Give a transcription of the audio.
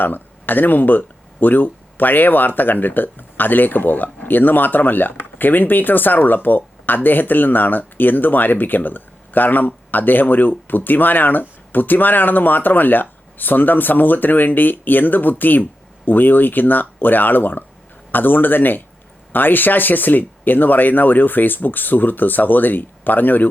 ആണ്. അതിനു മുമ്പ് ഒരു പഴയ വാർത്ത കണ്ടിട്ട് അതിലേക്ക് പോകാം. എന്ന് മാത്രമല്ല, Kevin Peter sir ഉള്ളപ്പോൾ അദ്ദേഹത്തിൽ നിന്നാണ് എന്തും ആരംഭിക്കേണ്ടത്. കാരണം അദ്ദേഹം ഒരു ബുദ്ധിമാനാണ്. ബുദ്ധിമാനാണെന്ന് മാത്രമല്ല, സ്വന്തം സമൂഹത്തിന് വേണ്ടി എന്ത് ബുദ്ധിയും ഉപയോഗിക്കുന്ന ഒരാളുമാണ്. അതുകൊണ്ട് തന്നെ ആയിഷ ഷെസ്ലിൻ എന്ന് പറയുന്ന ഒരു ഫേസ്ബുക്ക് സുഹൃത്ത് സഹോദരി പറഞ്ഞൊരു